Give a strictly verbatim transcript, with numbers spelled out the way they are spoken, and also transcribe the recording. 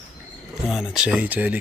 أنا تشهيتها.